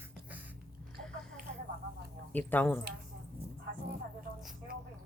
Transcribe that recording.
입 다물어.